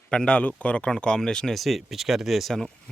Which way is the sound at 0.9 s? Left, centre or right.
Centre.